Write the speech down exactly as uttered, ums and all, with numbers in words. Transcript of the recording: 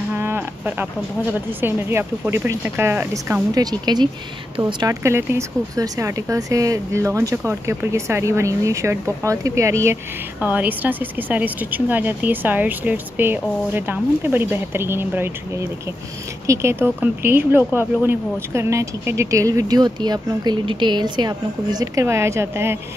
यहाँ पर आपको बहुत ज़बरदस्त सेल मिल रही है, up to forty percent तक का डिस्काउंट है, ठीक है जी। तो स्टार्ट कर लेते हैं इस खूबसूरत से आर्टिकल से। लॉन जकार्ड के ऊपर ये सारी बनी हुई है शर्ट, बहुत ही प्यारी है और इस तरह से इसकी सारी स्टिचिंग आ जाती है साइड स्लिट्स पे और दामन पे बड़ी बेहतरीन एम्ब्रॉयडरी है, ये देखिए, ठीक है। तो कंप्लीट व्लॉग को आप लोगों ने वॉच करना है, ठीक है। डिटेल वीडियो होती है आप लोगों के लिए, डिटेल से आप लोगों को विज़िट करवाया जाता है।